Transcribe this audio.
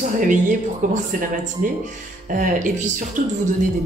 Réveillé pour commencer la matinée. Et puis surtout de vous donner des